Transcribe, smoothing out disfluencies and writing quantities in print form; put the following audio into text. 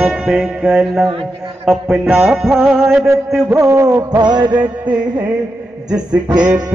पे कला। अपना भारत वो भारत है जिसके।